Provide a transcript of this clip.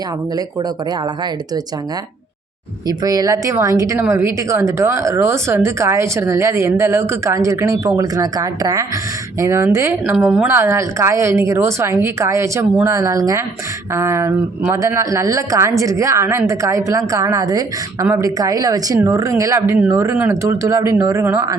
அவங்களே கூட குறைய அழகாக எடுத்து வச்சாங்க. இப்போ எல்லாத்தையும் வாங்கிட்டு நம்ம வீட்டுக்கு வந்துட்டோம். ரோஸ் வந்து காய வச்சிருந்தோம் இல்லையா, அது எந்த அளவுக்கு காஞ்சிருக்குன்னு இப்போ உங்களுக்கு நான் காட்டுறேன். இதை வந்து நம்ம மூணாவது நாள் இன்றைக்கி ரோஸ் வாங்கி காய வச்ச மூணாவது நாளுங்க. மொதல் நாள் நல்லா காஞ்சிருக்கு. ஆனால் இந்த காய்ப்பெல்லாம் காணாது. நம்ம அப்படி கையில் வச்சு நொறுங்கல அப்படி நொறுங்கணும், தூள் தூளாக அப்படி நொறுங்கணும்.